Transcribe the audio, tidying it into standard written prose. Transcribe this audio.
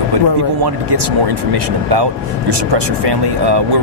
But if people wanted to get some more information about your suppressor family, where